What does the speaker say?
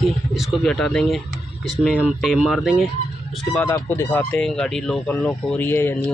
इसको भी हटा देंगे, इसमें हम टेप मार देंगे। उसके बाद आपको दिखाते हैं गाड़ी लॉक अनलॉक हो रही है या नहीं।